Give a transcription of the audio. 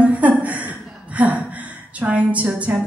Trying to attempt.